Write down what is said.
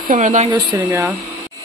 Kameradan göstereyim ya.